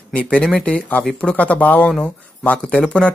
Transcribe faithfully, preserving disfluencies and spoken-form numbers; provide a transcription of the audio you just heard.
నీ పెనిమిటి ఆ విప్పుడు కథ భావమును మాకు తెలుపున.